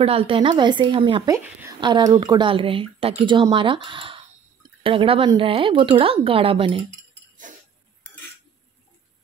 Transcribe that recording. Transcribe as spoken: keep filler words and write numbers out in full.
डालते हैं ना, वैसे ही हम यहाँ पे अरारोट को डाल रहे हैं ताकि जो हमारा रगड़ा बन रहा है वो थोड़ा गाढ़ा बने।